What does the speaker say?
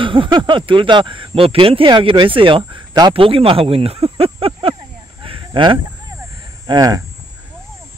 둘 다 뭐 변태하기로 했어요. 다 보기만 하고 있노. 에? 예.